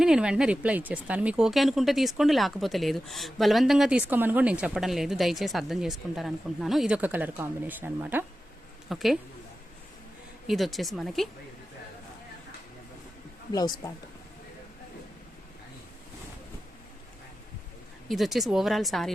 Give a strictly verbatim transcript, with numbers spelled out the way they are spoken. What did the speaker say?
నేను వెంటనే రిప్లై ఇచ్చేస్తాను. మీకు ఓకే అనుకుంటే తీసుకోండి, లేకపోతే లేదు. బలవంతంగా తీసుకోమని కూడా నేను చెప్పడం లేదు. దయచేసి అర్థం చేసుకుంటారు అనుకుంటున్నాను. ఇది ఒక కలర్ కాంబినేషన్ అనమాట. ఓకే, ఇది వచ్చేసి మనకి బ్లౌజ్ పార్ట్. ఇది వచ్చేసి ఓవరాల్ సారీ.